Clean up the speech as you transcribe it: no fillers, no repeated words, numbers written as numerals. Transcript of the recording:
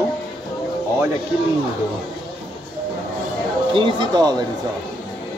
Olha que lindo. 15 dólares, ó.